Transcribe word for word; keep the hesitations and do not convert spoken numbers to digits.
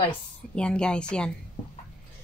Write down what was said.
Guys. Yan guys, yan.